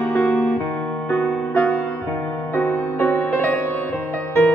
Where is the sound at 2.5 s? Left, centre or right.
Left.